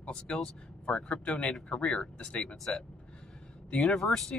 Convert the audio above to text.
Skills for a Crypto-Native Career, the statement said. The University